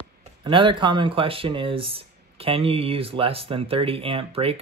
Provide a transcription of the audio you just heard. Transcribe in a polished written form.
Another common question is, can you use less than 30 amp brake